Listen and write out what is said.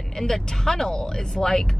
And the tunnel is like